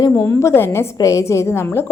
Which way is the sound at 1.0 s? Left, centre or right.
Left.